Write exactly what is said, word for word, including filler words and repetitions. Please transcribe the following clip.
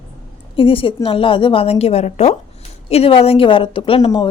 இதையும் சேர்த்து நல்லா அது வதங்கி வரட்டும். இது வதங்கி வரத்துக்குள்ளே நம்ம.